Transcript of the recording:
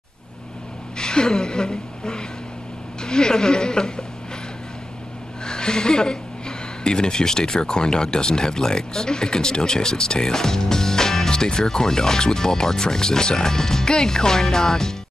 Even if your State Fair corn dog doesn't have legs, it can still chase its tail. State Fair corn dogs with Ballpark Franks inside. Good corn dog.